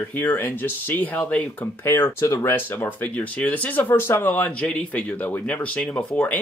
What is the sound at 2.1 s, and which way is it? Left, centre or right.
Speech, left.